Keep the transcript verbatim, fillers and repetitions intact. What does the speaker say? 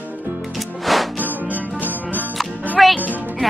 Great!